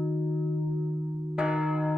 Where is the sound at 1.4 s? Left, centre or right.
Centre.